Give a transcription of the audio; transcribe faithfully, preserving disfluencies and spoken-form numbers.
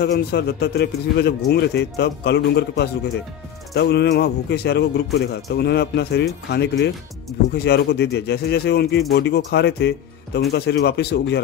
के अनुसार दत्तात्रेय पृथ्वी पर जब घूम रहे थे तब कालू डूंगर के पास रुके थे। तब उन्होंने वहाँ भूखे सियारों को ग्रुप को देखा। तब उन्होंने अपना शरीर खाने के लिए भूखे सियारों को दे दिया। जैसे जैसे वो उनकी बॉडी को खा रहे थे तब उनका शरीर वापस से उग जा रहा।